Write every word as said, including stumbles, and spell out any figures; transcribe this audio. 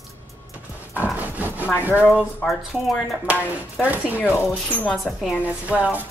Uh, my girls are torn. My thirteen-year-old, she wants a fan as well.